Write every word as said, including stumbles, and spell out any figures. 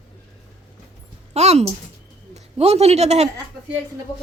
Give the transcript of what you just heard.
আম্মু, ঘুম থনিটা দেখে।